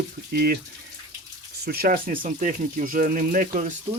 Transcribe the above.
І сучасні сантехніки вже ним не користуються.